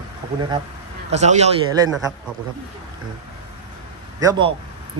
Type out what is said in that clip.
ขอบคุณนะครับกระเซ้าเยาเหย่เล่นนะครับขอบคุณครับ เดี๋ยวบอก